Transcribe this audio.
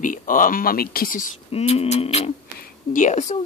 Oh, mommy kisses. Yeah, so.